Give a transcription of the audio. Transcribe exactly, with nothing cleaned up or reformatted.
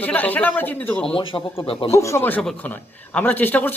সেটা সেটা আমরা চিহ্নিত করবো। সময় সাপেক্ষ ব্যাপার। খুব সময় সাপেক্ষ নয়, আমরা চেষ্টা করছি।